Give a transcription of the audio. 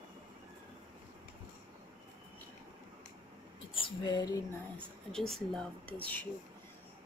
It's very nice. I just love this shade.